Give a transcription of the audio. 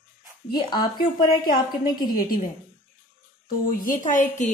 ये आपके ऊपर है कि आप कितने क्रिएटिव हैं। तो ये था एक।